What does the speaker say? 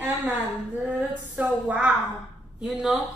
Emma looks so wow, you know?